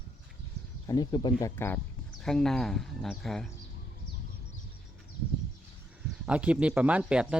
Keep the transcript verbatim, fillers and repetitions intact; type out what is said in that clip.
อันนี้คือบรรยากาศข้างหน้านะคะ เอาคลิปนี้ประมาณแปดนา